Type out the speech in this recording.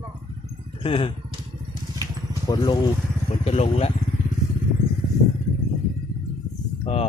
ฝนลงฝนจะลงแล้ว ก็